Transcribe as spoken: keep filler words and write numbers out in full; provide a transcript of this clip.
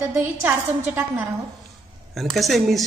दही चार चमचे टाकणार आहोत. आणि कसं आहे, मी.